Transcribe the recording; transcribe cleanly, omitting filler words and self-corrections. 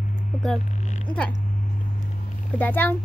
Okay. Okay. Put that down.